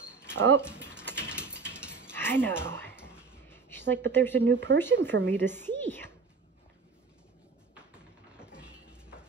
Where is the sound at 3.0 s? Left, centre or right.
Centre.